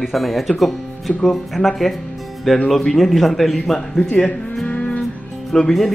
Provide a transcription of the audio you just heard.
Di sana ya, cukup cukup enak ya. Dan lobinya di lantai 5. Lucu ya. Lobinya.